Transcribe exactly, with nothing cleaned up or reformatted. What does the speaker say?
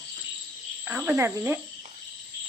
അവനതിനെ.